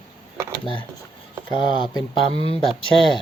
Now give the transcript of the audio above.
นะ ก็เป็นปั๊มแบบแช่